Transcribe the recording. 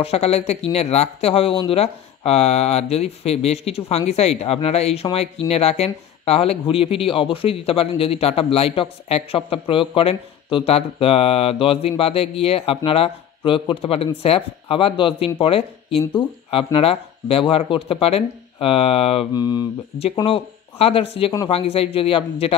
বর্ষাকালেতে কিনে রাখতে হবে বন্ধুরা। আর যদি বেশ কিছু ফাঙ্গিসাইড আপনারা এই সময় কিনে রাখেন তাহলে ঘুরিয়ে ফিরিয়ে অবশ্যই দিতে পারেন। যদি টাটা ব্লাইটক্স এক সপ্তাহ প্রয়োগ করেন তো তার 10 দিন বাদে গিয়ে আপনারা প্রয়োগ করতে পারেন স্যাফ, আবার 10 দিন পরে কিন্তু আপনারা ব্যবহার করতে পারেন যে কোনো আদার্স যে কোনো ফাঙ্গিসাইড যদি যেটা।